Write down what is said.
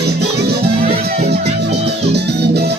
(no speech)